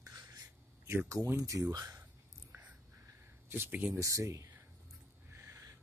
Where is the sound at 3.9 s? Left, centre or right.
Right.